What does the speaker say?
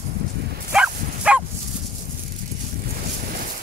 (no speech)